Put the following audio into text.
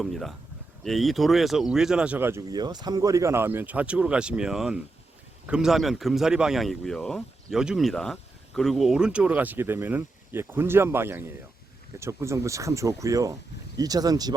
입니다. 예, 이 도로에서 우회전 하셔가지고요. 삼거리가 나오면 좌측으로 가시면 금사면 금사리 방향이고요. 여주입니다. 그리고 오른쪽으로 가시게 되면은 예, 곤지암 방향이에요. 접근성도 참 좋고요. 2차선 지방.